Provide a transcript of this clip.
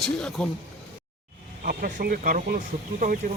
এখন। আপনার সঙ্গে কারো কোনো শত্রুতা হয়েছে?